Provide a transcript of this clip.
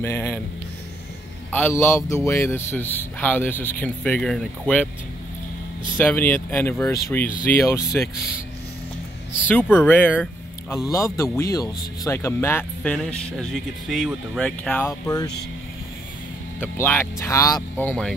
Man, I love the way how this is configured and equipped. The 70th anniversary Z06, super rare. I love the wheels. It's like a matte finish, as you can see, with the red calipers, the black top. Oh my